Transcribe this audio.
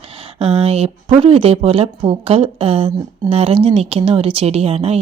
എപ്പോഴും ഇതേപോലെ പൂക്കൾ നിറഞ്ഞു നിൽക്കുന്ന ഒരു ചെടിയാണ്.